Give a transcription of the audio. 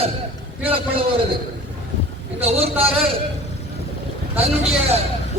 கீழப்பழுவூர். இந்த ஊர்க்காரர் தன்னுடைய